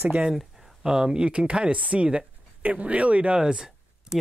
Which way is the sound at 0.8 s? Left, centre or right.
Centre.